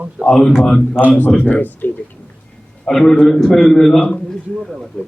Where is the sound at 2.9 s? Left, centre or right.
Centre.